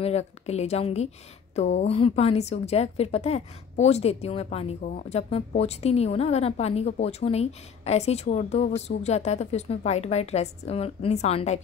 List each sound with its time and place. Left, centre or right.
0.0 s a woman's voice: left